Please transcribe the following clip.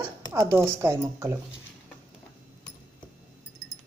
ఆ దోసకాయ ముక్కలు.